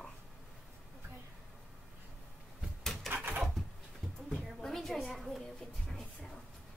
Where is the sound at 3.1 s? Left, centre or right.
Right.